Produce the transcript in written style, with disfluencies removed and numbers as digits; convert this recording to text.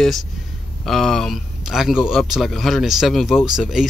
I can go up to like 107 volts of AC.